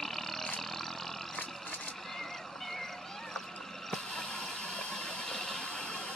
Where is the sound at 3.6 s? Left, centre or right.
Centre.